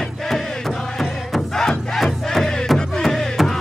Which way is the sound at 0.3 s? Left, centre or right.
Centre.